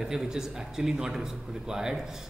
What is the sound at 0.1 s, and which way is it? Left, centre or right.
A man's voice, centre.